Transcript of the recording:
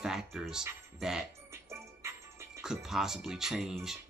Factors that could possibly change.